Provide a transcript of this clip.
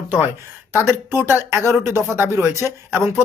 হয়। তাদের টোটাল 11টি দফা দাবি রয়েছে এবং।